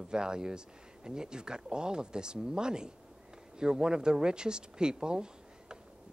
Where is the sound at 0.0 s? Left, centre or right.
Centre.